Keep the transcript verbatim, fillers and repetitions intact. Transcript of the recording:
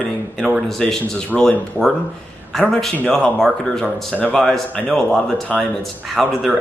In organizations is really important. I don't actually know how marketers are incentivized. I know a lot of the time it's how do their